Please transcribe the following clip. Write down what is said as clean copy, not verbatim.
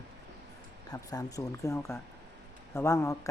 ครับ 30 คือเฮาก็ระวังเอา